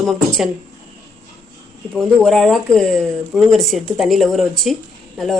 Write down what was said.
Kitchen. இப்போ வந்து ஒரு அழாக்கு புழுங்கரிசி எடுத்து தண்ணியில் ஊற வச்சு நல்லா.